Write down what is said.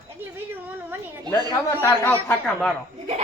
એટલે બીજું મોનું મને નથી. ને ખબર તાર કાવ ફાકા મારો.